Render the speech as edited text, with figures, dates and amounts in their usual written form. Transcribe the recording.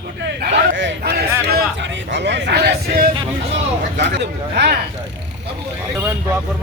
ভালো। দোয়া করবেন।